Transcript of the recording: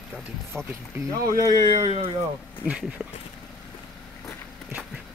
Goddamn fucking bee. Yo, yo, yo, yo, yo, yo.